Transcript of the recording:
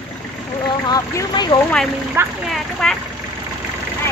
Phù hợp với mấy ruộng ngoài miền Bắc nha các bác.